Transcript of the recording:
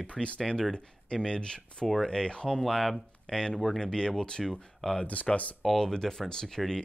Pretty standard image for a Homelab, and we're going to be able to discuss all of the different security